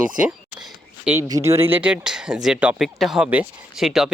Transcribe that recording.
নিচে এই video related যে টপিকটা হবে সেই টপিক।